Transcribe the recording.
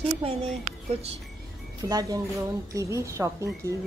मैंने कुछ फिलाडेंड्रोन की भी शॉपिंग की।